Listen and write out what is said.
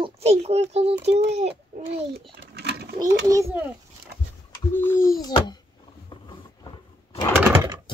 Think we're gonna do it right. Me either. Me either.